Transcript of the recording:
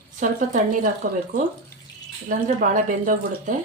ಸ್ವಲ್ಪ ತಣ್ಣೀರು ಹಾಕ್ಕೋಬೇಕು, ಇಲ್ಲಾಂದರೆ ಭಾಳ ಬೆಂದೋಗ್ಬಿಡುತ್ತೆ.